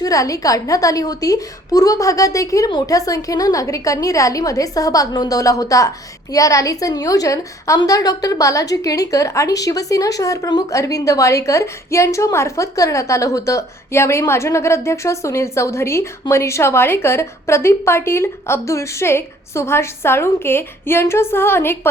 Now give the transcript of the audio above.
Rally काढण्यात आली होती. पूर्व भागात देखील मोठ्या संख्येनं नागरिकांनी रॅलीमध्ये सहभाग नोंदवला होता. या रॅलीचं नियोजन आमदार डॉक्टर बालाजी किणीकर आणि शिवसेना शहर प्रमुख अरविंद वाळेकर यांच्या मार्फत करण्यात आलं होतं. यावेळी माजी नगराध्यक्ष सुनील चौधरी, मनीषा वाळेकर, प्रदीप पाटील, अब्दुल शेख, सुभाष साळुंके यांच्यासह अनेक.